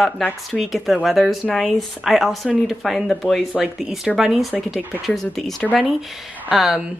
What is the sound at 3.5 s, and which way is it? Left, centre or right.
Speech, centre.